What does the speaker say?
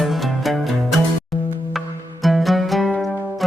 (no speech)